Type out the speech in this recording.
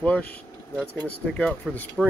Flush, that's going to stick out for the spring.